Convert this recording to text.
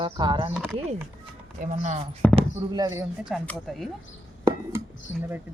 కారానికి ఏమన్నా పురుగులు అవి ఉంటే చనిపోతాయి. కింద పెట్టి.